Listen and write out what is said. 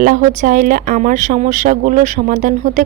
আল্লাহ চাইলে আমার সমস্যাগুলো সমাধান হতে।